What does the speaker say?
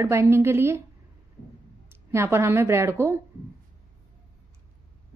Binding के लिए यहाँ पर हमें ब्रेड को।